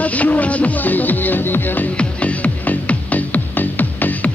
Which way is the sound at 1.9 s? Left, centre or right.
Left.